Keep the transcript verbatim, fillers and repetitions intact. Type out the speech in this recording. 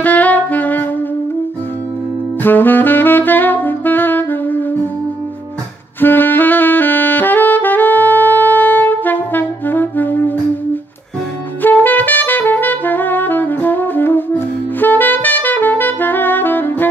(no speech)